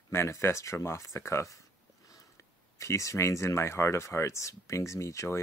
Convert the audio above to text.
Manifest from off the cuff. Peace reigns in my heart of hearts, brings me joy.